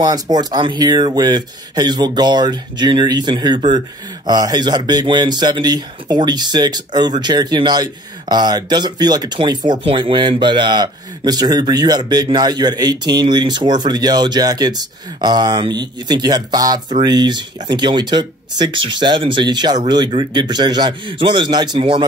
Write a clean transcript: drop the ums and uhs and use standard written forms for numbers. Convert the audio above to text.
Line Sports. I'm here with Hayesville guard junior Ethan Hooper. Hayesville had a big win, 70-46 over Cherokee tonight. Doesn't feel like a 24-point win, but Mr. Hooper, you had a big night. You had 18 leading scorer for the Yellow Jackets. You think you had 5 threes. I think you only took 6 or 7, so you shot a really good percentage night. It's one of those nights in warm-up.